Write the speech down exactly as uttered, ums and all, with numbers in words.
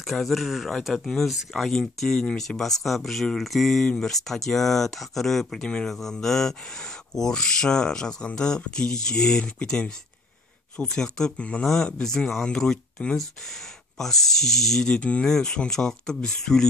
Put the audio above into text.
Қазір айтатынымыз, агентте немесе басқа бір жер үлкен бір статья, тақырып, бірдеме жазғанда, орысша жазғанда кейде ерініп кетеміз. Сол сияқты мына біздің андроидымыз бас жететіні соншалықты, біз сөйлеген.